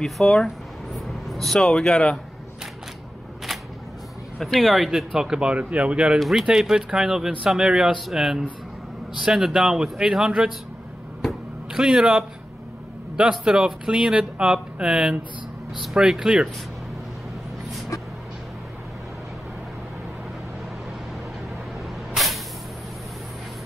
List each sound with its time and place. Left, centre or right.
0.0 s speech: centre
4.4 s speech: centre
6.1 s speech: centre
11.2 s music: centre
13.2 s speech: centre
22.1 s vehicle: centre